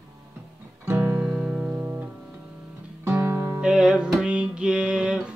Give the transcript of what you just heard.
Every gift.